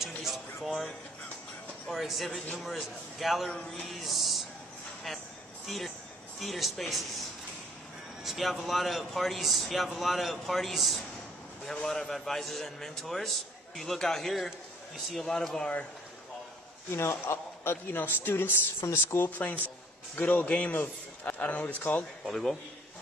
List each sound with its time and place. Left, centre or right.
0.0 s a sound: centre
1.9 s a man's voice: centre
3.8 s music: centre
5.7 s a man's voice: centre
11.7 s a man's voice: centre
17.1 s a man's voice: left
19.3 s a man's voice: left
22.2 s a man's voice: centre